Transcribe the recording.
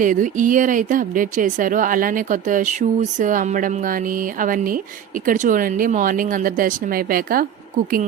లేదు. ఈ ఇయర్ అయితే అప్డేట్ చేశారు. అలానే కొత్త షూస్ అమ్మడం కానీ అవన్నీ. ఇక్కడ చూడండి, మార్నింగ్ అందరు దర్శనం అయిపోయాక కుకింగ్.